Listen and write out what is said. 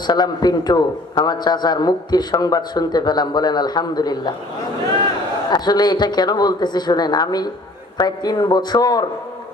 সালাম পিন্টু আমার চাচার মুক্তির সংবাদ শুনতে পেলাম, বলেন আলহামদুলিল্লাহ। আসলে এটা কেন বলতেছি শুনেন, আমি প্রায় 3 বছর